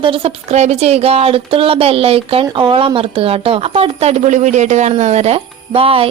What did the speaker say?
Subscribe ചെയ്യുക, അടുത്തുള്ള bell icon all അമർത്തുക കേട്ടോ. അപ്പൊ അടുത്ത അടിപൊളി വീഡിയോ ആയിട്ട് കാണുന്നവരെ ബൈ.